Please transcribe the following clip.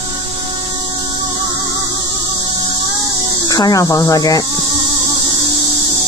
穿上缝合针。